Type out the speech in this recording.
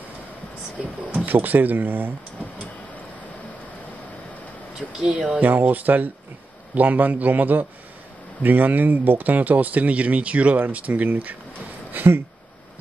Speedboat. Çok sevdim ya. Çok iyi ya. Yani hostel. Ulan ben Roma'da dünyanın en boktan öte hosteline 22 euro vermiştim günlük.